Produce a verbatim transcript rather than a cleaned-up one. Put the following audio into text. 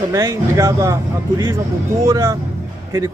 Também ligado a, a turismo, a cultura, aquele